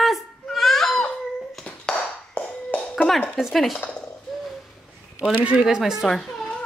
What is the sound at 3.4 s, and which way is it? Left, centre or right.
Speech, centre.